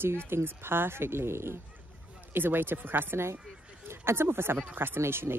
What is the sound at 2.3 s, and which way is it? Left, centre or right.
Speech, right.